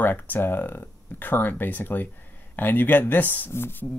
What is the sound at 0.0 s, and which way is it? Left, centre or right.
Speech, left.